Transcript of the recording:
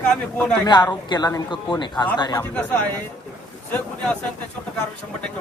काम आहे, कोण आहे? तुम्ही आरोप केला, नेमकं कोण आहे, खासदार आहे, आमदार आरोप म्हणजे कसं आहे, जे कुणी असेल त्याच्यावर तर कारवाई 100%.